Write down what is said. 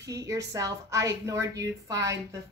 Repeat yourself. I ignored you. Find the